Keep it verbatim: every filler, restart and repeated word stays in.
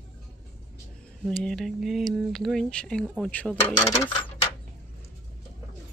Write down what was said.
Miren el Grinch en ocho dólares.